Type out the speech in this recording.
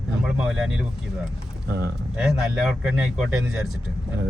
നമ്മൾ മൗലാനിയിൽ ബുക്ക് ചെയ്തതാണ്. നല്ലവർക്ക് തന്നെ ആയിക്കോട്ടെ എന്ന് വിചാരിച്ചിട്ട്.